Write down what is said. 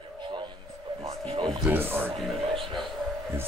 This argument is.